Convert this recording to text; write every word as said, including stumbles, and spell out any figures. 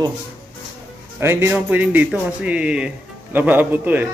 Ay, hindi naman pwedeng dito kasi lababo to eh.